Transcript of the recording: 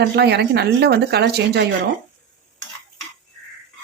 இறங்கி நல்லா வந்து கலர் சேஞ்ச் ஆகி வரும்.